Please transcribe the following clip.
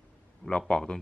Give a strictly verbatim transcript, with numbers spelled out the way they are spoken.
เราปอกตรง